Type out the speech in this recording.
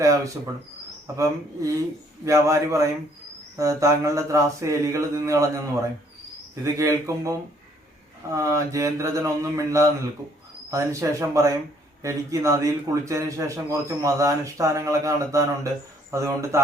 ആവശ്യപ്പെടും. അപ്പം ഈ വ്യാപാരി പറയും, താങ്കളുടെ ത്രാസ് എലികൾ തിന്നു കളഞ്ഞെന്ന് പറയും. ഇത് കേൾക്കുമ്പം ജയദ്രഥൻ ഒന്നും മിണ്ടാതെ നിൽക്കും. അതിനുശേഷം പറയും, എനിക്ക് നദിയിൽ കുളിച്ചതിന് ശേഷം കുറച്ച് മതാനുഷ്ഠാനങ്ങളൊക്കെ നടത്താനുണ്ട്, അതുകൊണ്ട്.